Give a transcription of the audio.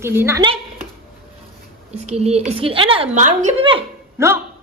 के लिए ना, नहीं, इसके लिए ना मारूंगी भी मैं। नो।